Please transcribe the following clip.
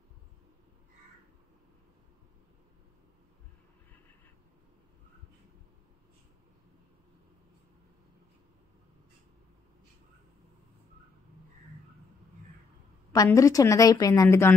పందిరి చిన్నదైపోయిందండి.